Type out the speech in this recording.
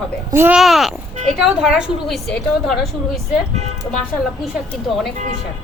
হবে। হ্যাঁ। এটাও ধরা শুরু হয়েছে, এটাও ধরা শুরু হয়েছে। তো মাশাআল্লাহ পুঁইশাক কিন্তু অনেক পুঁইশাক।